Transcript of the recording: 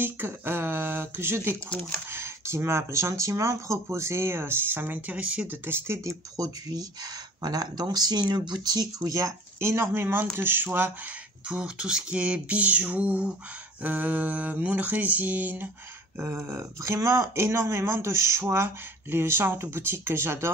Que je découvre, qui m'a gentiment proposé, si ça m'intéressait, de tester des produits. Voilà, donc c'est une boutique où il y a énormément de choix pour tout ce qui est bijoux, moules résine, vraiment énormément de choix, le genre de boutique que j'adore.